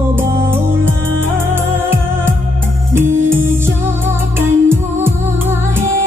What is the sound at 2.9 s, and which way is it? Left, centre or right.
Music, centre.